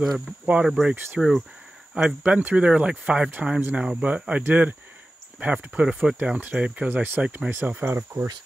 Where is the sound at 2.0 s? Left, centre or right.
Right.